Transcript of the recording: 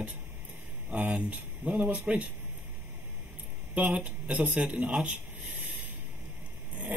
And well, that was great. But as I said, in Arch,